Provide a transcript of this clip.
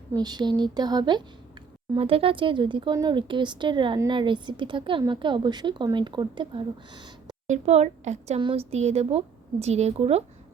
মিশিয়ে নিতে হবে। তোমাদের কাছে যদি কোনো রিকোয়েস্টেড রান্নার রেসিপি থাকে, আমাকে অবশ্যই কমেন্ট করতে পারো। এরপর 1 চামচ দিয়ে দেবো জিরে গুঁড়ো।